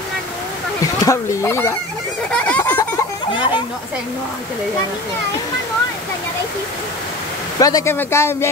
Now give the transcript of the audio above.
Está oblida. No, se enoja que le digan así. La niña Emma no, la niña Daisy sí. Espérate que me caen bien.